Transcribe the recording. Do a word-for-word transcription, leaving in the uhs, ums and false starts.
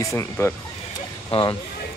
Decent, but um.